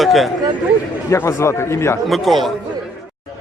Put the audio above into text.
Таке. Як вас звати? Ім'я? Микола.